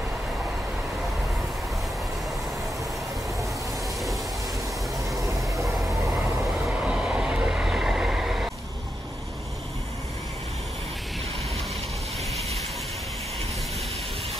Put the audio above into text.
(no speech)